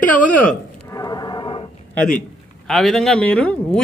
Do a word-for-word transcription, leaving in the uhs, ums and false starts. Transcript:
అవ్వదు అది. ఆ విధంగా మీరు.